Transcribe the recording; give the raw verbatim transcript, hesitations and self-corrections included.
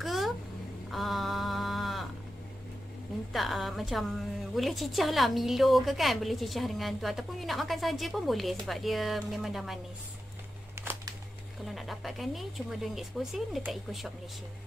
Uh, minta uh, macam boleh cicah lah Milo ke kan, boleh cicah dengan tu, ataupun you nak makan saja pun boleh sebab dia memang dah manis. Kalau nak dapatkan ni cuma dua ringgit sepuluh sen dekat Eco Shop Malaysia.